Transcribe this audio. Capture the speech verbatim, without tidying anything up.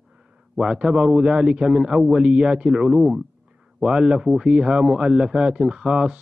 واعتبروا ذلك من أوليات العلوم، وألفوا فيها مؤلفات خاصة.